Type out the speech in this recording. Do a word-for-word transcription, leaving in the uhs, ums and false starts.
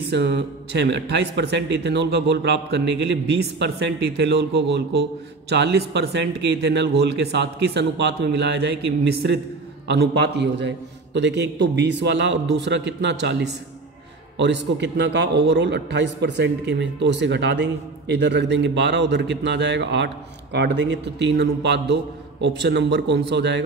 छः में अट्ठाईस परसेंट इथेनॉल का घोल प्राप्त करने के लिए बीस परसेंट इथेनॉल को घोल को चालीस परसेंट के इथेनॉल घोल के साथ किस अनुपात में मिलाया जाए कि मिश्रित अनुपात ये हो जाए। तो देखिए एक तो बीस वाला और दूसरा कितना चालीस, और इसको कितना का ओवरऑल अट्ठाईस परसेंट के में, तो इसे घटा देंगे, इधर रख देंगे बारह, उधर कितना आ जाएगा आठ, काट देंगे तो तीन अनुपात दो, ऑप्शन नंबर कौन सा हो जाएगा।